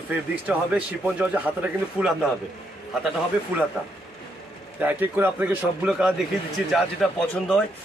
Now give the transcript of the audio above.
ফেব্রিক্সটা হবে chiffon georgette, হাতাটা কিন্তু ফুল হাতা হবে, হাতাটা হবে ফুল হাতা। তো এক এক করে আপনাকে সবগুলো কালার দেখিয়ে দিচ্ছি, যার যেটা পছন্দ হয়।